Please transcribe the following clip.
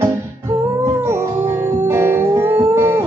Ooh.